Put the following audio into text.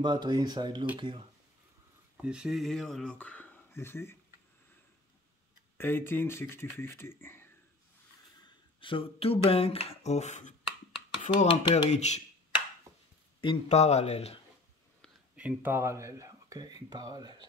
Battery inside, look here. You see here, look, you see? 18, 60, 50. So two bank of 4 ampere each in parallel, okay, in parallel.